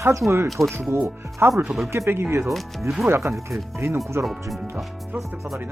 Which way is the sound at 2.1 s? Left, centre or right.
Right.